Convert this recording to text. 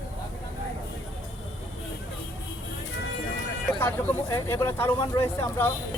কার্যক্রম এগুলো চালুমান রয়েছে। আমরা।